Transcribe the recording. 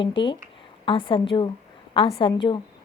ఏంటి? ఆ సంజు, ఆ సంజు.